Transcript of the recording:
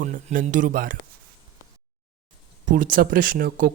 नंदुरबार. पुढचा प्रश्न.